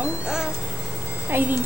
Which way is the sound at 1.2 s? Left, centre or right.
Right.